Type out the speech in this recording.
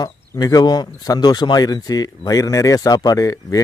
மிகவும் சந்தோஷமாக இருந்துச்சு. வயிறு நிறைய சாப்பாடு.